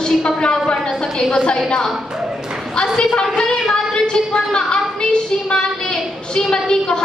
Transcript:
पक्राउ पर्न सकेको छैन। अस्ति भर्खरै मात्र चितवनमा आफ्नै श्रीमानले श्रीमतीको।